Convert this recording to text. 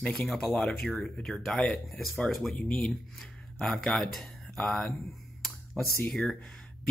Making up a lot of your diet as far as what you need. I've got, let's see here,